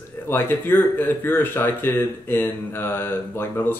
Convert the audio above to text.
Like if you're a shy kid in like middle